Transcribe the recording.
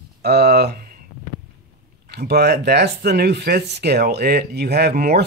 But that's the new fifth scale. You have more